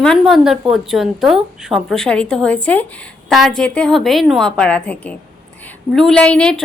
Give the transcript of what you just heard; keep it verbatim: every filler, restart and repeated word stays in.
বিমানবন্দর পর্যন্ত সম্প্রসারিত হয়েছে, তা যেতে হবে নোয়াপাড়া থেকে। ব্লু লাইনে।